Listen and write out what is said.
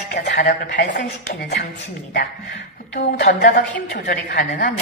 자력을 발생시키는 장치입니다. 보통 전자석 힘 조절이 가능하며.